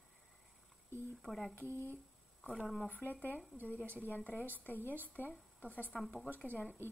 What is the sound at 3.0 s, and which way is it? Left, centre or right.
A woman's voice, left.